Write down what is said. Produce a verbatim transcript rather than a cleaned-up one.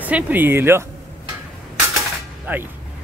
Sempre ele, ó. Aí.